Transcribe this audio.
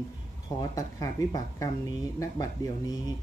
ขอตัดขาดวิบากกรรมนี้ ณ บัดเดี๋ยวนี้